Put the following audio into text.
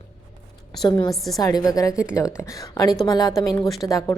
So मी मस्त साडी वगैरे घेतल्या होत्या आणि तुम्हाला आता मेन गोष्ट दाखवणार.